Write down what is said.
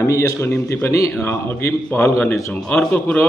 हामी यसको निम्ति पनि अघि पहल गर्नेछौँ। अर्को कुरो।